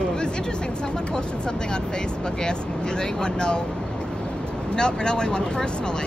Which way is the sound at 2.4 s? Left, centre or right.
Left.